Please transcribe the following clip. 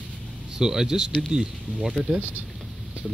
So I just did the water test. So